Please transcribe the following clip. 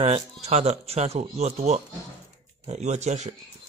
插的圈数越多，越结实。